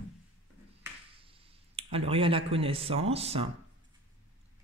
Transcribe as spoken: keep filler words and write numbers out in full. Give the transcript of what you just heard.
Alors, il y a la connaissance.